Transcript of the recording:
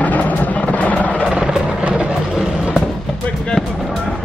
Quick, we got to.